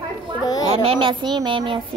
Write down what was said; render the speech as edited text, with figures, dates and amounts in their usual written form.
É meme assim, meme assim.